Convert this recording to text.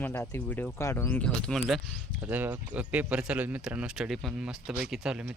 मला आता व्हिडिओ काढून घ्यावं म्हणलं. आता पेपर चालू आहे मित्रांनो, स्टडी पण मस्तपैकी चालू आहे.